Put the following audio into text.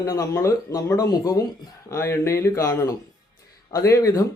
തന്നെ നമ്മൾ നമ്മുടെ മുഖവും ആ എണ്ണയിൽ കാണണം. അതേവിധം.